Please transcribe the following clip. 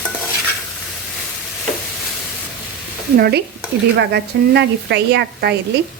ನೋಡಿ, ಇದು ಇವಾಗ ಚೆನ್ನಾಗಿ ಫ್ರೈ ಆಗ್ತಾ ಇರಲಿ.